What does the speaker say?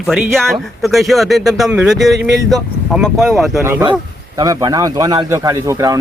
ભરી ગયા તો કશો હતો નહીં, તમે વિરોધી મેલ દો, આમાં કોઈ વાંધો નહીં હો. તમે ભણાવો ધોન આલજો ખાલી છોકરાઓને.